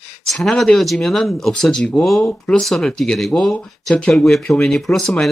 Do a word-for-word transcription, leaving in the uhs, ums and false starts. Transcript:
산화가 되어지면은 없어지고 플러스를 띠게 되고 적혈구의 표면이 플러스 마이너스.